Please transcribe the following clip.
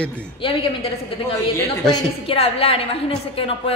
Y a mí que me interesa que tenga billete, no puede ni siquiera hablar. Imagínense que no puede.